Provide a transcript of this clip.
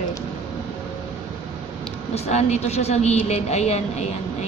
Basta andito siya sa gilid. Ayan, ayan, ayan.